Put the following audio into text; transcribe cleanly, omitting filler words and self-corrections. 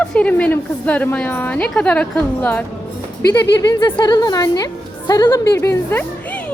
Aferin benim kızlarıma ya. Ne kadar akıllılar. Bir de birbirinize sarılın anne. Sarılın birbirinize.